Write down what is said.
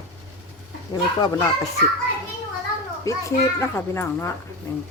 เดี๋ยวแม่ครัวบ้านนอกกสิ ปิดคลิปนะคะพี่น้องเนาะ